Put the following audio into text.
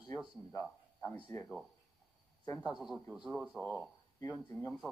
교수였습니다. 당시에도 센터 소속 교수로서 이런 증명서.